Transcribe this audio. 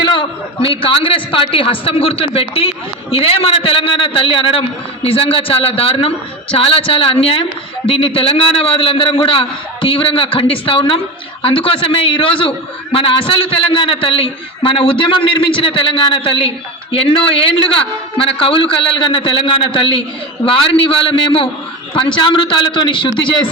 మీ Congress party హస్తం గుర్తును పెట్టి ఇదే మన తెలంగాణ తల్లి అనడం నిజంగా చాలా దారుణం, చాలా చాలా అన్యాయం. దీన్ని తెలంగాణ వాదులందరం కూడా తీవ్రంగా ఖండిస్తూ ఉన్నాం. అందుకోసమే ఈరోజు మన అసలు తెలంగాణ తల్లి, మన ఉద్యమం నిర్మించిన తెలంగాణ తల్లి, ఎన్నో ఏండ్లుగా మన కవులు కళ్ళలు కన్న తెలంగాణ తల్లి, వారిని ఇవాళ మేము పంచామృతాలతోని శుద్ధి చేసి.